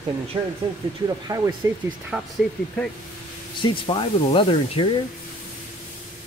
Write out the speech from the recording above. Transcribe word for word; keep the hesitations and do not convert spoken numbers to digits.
And Insurance Institute of Highway Safety's top safety pick. Seats five with a leather interior.